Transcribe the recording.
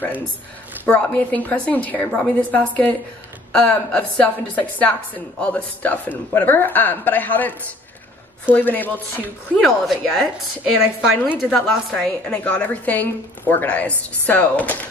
Friends brought me, I think Presley and Taryn brought me this basket of stuff and just like snacks and all this stuff and whatever. But I haven't fully been able to clean all of it yet. And I finally did that last night and I got everything organized. So